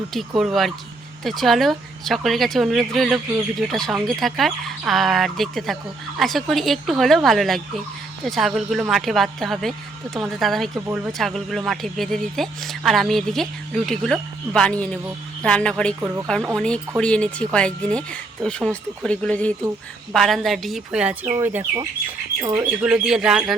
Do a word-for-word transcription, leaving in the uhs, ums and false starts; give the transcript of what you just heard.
রুটি করবো আর কি। তো চলো, সকলের কাছে অনুরোধ রইল পুরো ভিডিওটা সঙ্গে থাকার আর দেখতে থাকো, আশা করি একটু হলেও ভালো লাগবে। তো ছাগলগুলো মাঠে বাঁধতে হবে, তো তোমাদের দাদাভাইকে বলবো ছাগলগুলো মাঠে বেঁধে দিতে, আর আমি এদিকে রুটিগুলো বানিয়ে নেব, রান্নাঘরেই করবো, কারণ অনেক খড়ি এনেছি কয়েকদিনে। তো সমস্ত খড়িগুলো যেহেতু বারান্দা ডিপ হয়ে আছে, ওই দেখো, তো এগুলো দিয়ে।